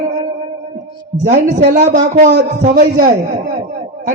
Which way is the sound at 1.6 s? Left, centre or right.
Right.